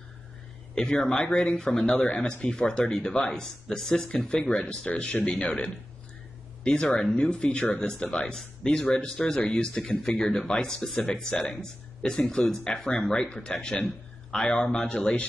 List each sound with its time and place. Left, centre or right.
0.7 s a man's voice: centre